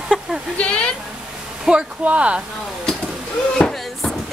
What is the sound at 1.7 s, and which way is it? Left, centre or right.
Speech, right.